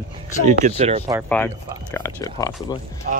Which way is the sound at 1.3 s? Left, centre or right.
Centre.